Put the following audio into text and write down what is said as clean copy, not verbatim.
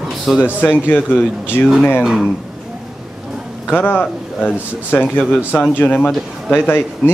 そうです。1910年から1930年まで、だいたい。